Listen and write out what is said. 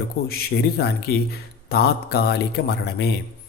వరకు శరీరానికి తాత్కాలిక మరణమే.